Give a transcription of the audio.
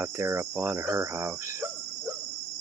Out there up on her house.